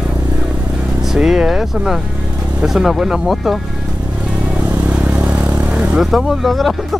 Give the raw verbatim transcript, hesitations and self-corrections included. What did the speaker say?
Sí, es una, es una buena moto. Lo estamos logrando.